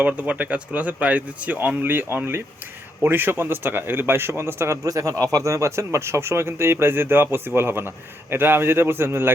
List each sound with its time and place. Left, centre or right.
0.0 s a man's voice: centre